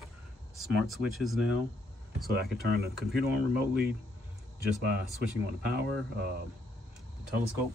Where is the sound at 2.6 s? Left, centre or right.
Right.